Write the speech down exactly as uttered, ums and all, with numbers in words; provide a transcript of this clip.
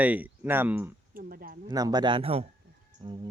น้ำ น้ำบาดาล น้ำบาดาลเฮาอืม